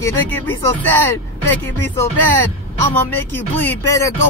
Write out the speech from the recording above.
Making me so sad, making me so mad. I'ma make you bleed, better go.